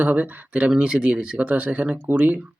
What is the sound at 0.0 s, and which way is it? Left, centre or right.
Speech, right.